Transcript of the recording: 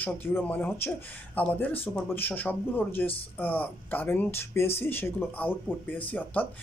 Theorem মানে হচ্ছে আমাদের সুপারপজিশন সবগুলোর যে কারেন্ট পেয়েছি সেগুলো আউটপুট পেয়েছি, অর্থাৎ।